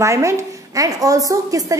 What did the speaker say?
Environment and also किस